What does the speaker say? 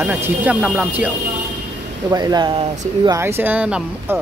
Là 955 triệu. Như vậy là sự ưu ái sẽ nằm ở.